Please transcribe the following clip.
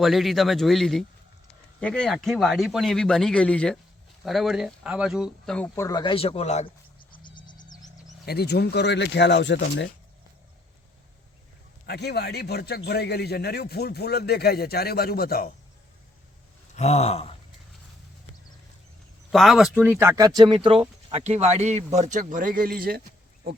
Quality તમે જોઈ લીધી. એક આખી વાડી પણ એવી બની ગયેલી છે, બરાબર છે. આ બાજુ તમે ઉપર લગાવી શકો લાગ, એથી ઝૂમ કરો એટલે ખ્યાલ આવશે તમને. આખી વાડી ભરચક ભરાઈ ગયેલી છે, નર્યું ફૂલ ફૂલ જ દેખાય છે ચારે બાજુ. બતાવો. હા, તો આ વસ્તુની તાકાત છે મિત્રો. આખી વાડી ભરચક ભરાઈ ગયેલી છે.